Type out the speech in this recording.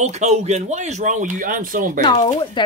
Hulk Hogan. What is wrong with you? I'm so embarrassed. No, that